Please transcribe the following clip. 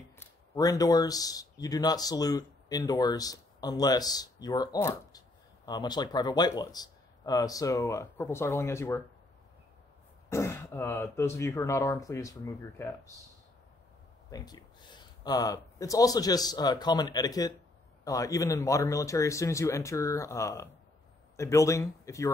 We're indoors. You do not salute indoors unless you are armed, much like Private White was. So, Corporal Siverling, as you were. Those of you who are not armed, please remove your caps. Thank you. It's also just common etiquette, even in modern military, as soon as you enter a building, if you are